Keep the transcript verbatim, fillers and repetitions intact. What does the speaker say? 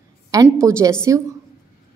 And possessive.